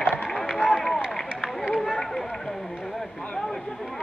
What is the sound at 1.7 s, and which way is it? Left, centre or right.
Run, centre.